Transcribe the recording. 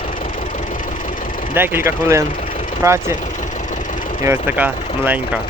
Декілька хвилин праці. І ось така маленька.